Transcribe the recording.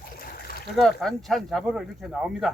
제가 반찬 잡으러 이렇게 나옵니다.